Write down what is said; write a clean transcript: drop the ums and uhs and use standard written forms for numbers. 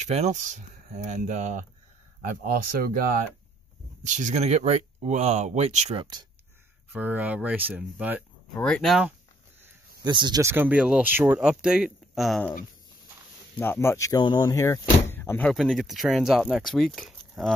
Panels, and I've also got, she's gonna get weight stripped for racing. But for right now, this is just gonna be a little short update. Not much going on here. I'm hoping to get the trans out next week.